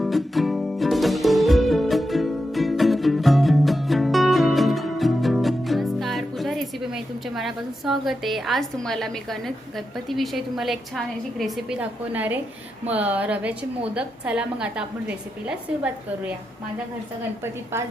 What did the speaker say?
नमस्कार, पूजा रेसिपीमध्ये तुमच्या मनापासून स्वागत आहे. आज तुम्हाला मी गणपतीविषयी तुम्हाला एक छान अशी रेसिपी दाखवणार आहे, रव्याचे मोदक. चला मग आता आपण रेसिपीला सुरुवात करूया. माझ्या घरचा गणपती 5.